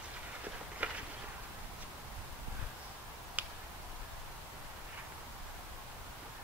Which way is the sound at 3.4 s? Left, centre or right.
Right.